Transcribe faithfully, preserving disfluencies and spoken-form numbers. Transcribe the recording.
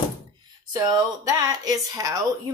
So that is how you